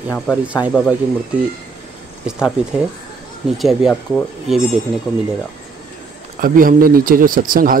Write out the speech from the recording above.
यहाँ पर साईं बाबा की मूर्ति स्थापित है। नीचे अभी आपको ये भी देखने को मिलेगा। अभी हमने नीचे जो सत्संग हॉल।